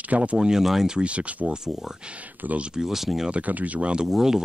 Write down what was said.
California 93644. For those of you listening in other countries around the world over